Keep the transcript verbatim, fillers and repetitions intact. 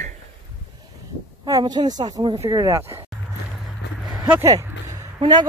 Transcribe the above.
All right, I'm gonna turn this off and we're gonna figure it out. Okay, we're now going.